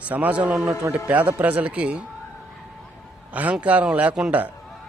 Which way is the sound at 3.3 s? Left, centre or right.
Right.